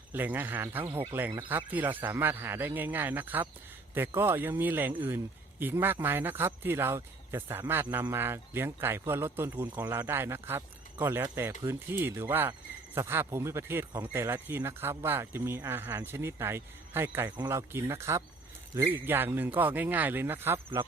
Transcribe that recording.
แหล่งอาหารทั้ง 6 แหล่งนะครับ ที่เราสามารถหาได้ง่าย ๆนะครับ แต่ก็ยังมีแหล่งอื่นอีกมากมายนะครับ ที่เราจะสามารถนำมาเลี้ยงไก่เพื่อลดต้นทุนของเราได้นะครับ ก็แล้วแต่พื้นที่หรือว่าสภาพภูมิประเทศของแต่ละที่นะครับ ว่าจะมีอาหารชนิดไหนให้ไก่ของเรากินนะครับ หรืออีกอย่างหนึ่งก็ง่าย ๆเลยนะครับเรา